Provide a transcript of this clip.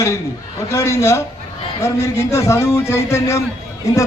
కొట్లాడిందా? మరి మీరు ఇంత చదువు చైతన్యం ఇంత.